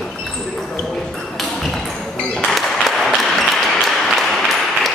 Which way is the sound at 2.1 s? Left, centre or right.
Centre.